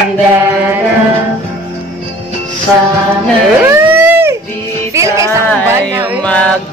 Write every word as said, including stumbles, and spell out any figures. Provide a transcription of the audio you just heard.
Na sana Uy! Feel kay sa akong bana, eh. Mag.